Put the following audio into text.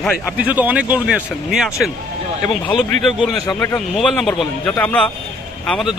ভাই, আপনি যেহেতু অনেক গরু নিয়ে আসেন এবং ভালো ব্রিডের গরু নিয়ে আসেন, আপনার একটা মোবাইল নাম্বার বলেন যাতে আমরা আমাদের।